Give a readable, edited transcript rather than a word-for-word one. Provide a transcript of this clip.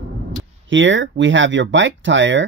Here we have your bike tire.